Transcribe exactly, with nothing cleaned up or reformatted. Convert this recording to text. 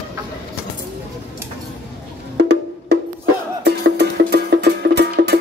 (no speech)